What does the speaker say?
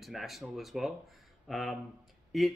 International as well. It